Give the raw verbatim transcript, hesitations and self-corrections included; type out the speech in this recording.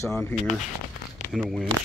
On here and a winch.